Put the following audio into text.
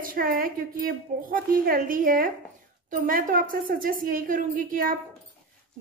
अच्छा है क्योंकि ये बहुत ही हेल्दी है। तो मैं तो आपसे सजेस्ट यही करूंगी कि आप।